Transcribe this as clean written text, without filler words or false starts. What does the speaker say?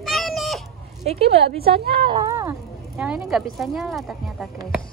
Ini nggak bisa nyala. Yang ini nggak bisa nyala ternyata, guys.